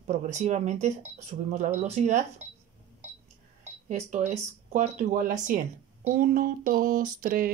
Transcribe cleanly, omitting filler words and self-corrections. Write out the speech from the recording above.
Progresivamente subimos la velocidad. Esto es cuarto igual a 100. 1, 2, 3.